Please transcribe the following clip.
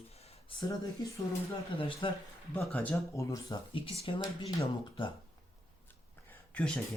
Sıradaki sorumuza arkadaşlar bakacak olursak ikizkenar bir yamukta köşegen.